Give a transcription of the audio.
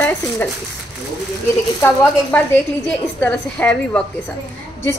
है single piece. ये देखिए इसका वर्क एक बार देख लीजिए, इस तरह से हैवी वर्क के साथ। जिस